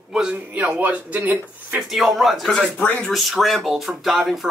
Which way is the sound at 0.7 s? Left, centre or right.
Right.